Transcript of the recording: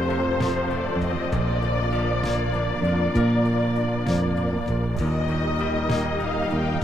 (no speech)